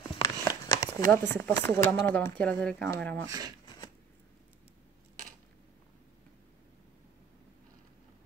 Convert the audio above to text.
Scusate se passo con la mano davanti alla telecamera, ma...